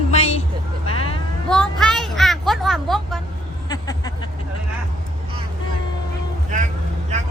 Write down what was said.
ใหม่ป้า วงไพ่อ่างคนอ้อมวงก่อน ยัง